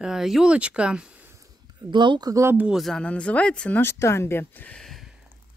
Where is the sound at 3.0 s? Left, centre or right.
Left.